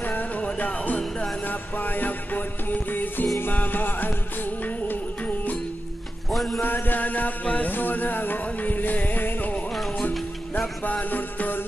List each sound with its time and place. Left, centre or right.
0.0 s music: left
6.3 s music: centre
6.6 s music: left
10.9 s music: left